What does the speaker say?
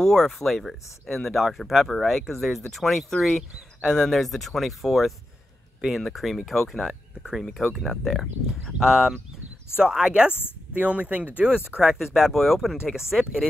Four flavors in the Dr. Pepper, right? Because there's the 23, and then there's the 24th being the creamy coconut. The creamy coconut there. So I guess the only thing to do is to crack this bad boy open and take a sip. It